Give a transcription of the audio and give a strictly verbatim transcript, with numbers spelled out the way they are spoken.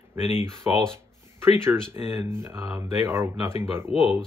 Many false preachers, and um, they are nothing but wolves.